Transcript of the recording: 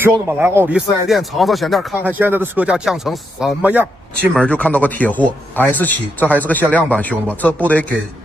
兄弟们，来奥迪4S店尝尝鲜店，看看现在的车价降成什么样。进门就看到个铁货 S7，这还是个限量版，兄弟们，这不得给。